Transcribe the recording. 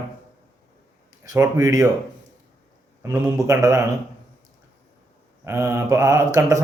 Short video നമ്മൾ മുമ്പ് കണ്ടതാണ്. അപ്പോൾ ആ കണ്ട.